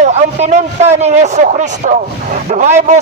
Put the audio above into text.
Ang pinunta ni Hesu Kristo. The Bible